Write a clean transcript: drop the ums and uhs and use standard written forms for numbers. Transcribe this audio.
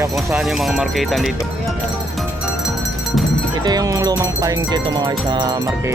Kung saan yung mga marketan dito. Ito yung lumang palengke ito mga sa market.